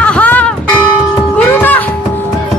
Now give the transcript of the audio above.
आहा, गुरु का।